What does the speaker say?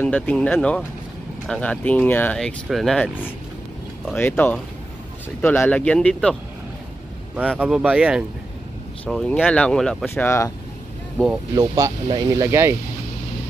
Dating na, no, ang ating Esplanade. O ito. So ito lalagyan din to, mga kababayan. So yun nga lang, wala pa siya lupa na inilagay.